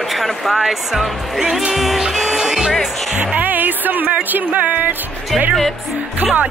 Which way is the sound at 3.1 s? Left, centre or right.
Right.